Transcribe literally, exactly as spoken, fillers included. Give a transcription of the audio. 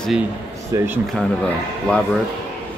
Z station, kind of a labyrinth.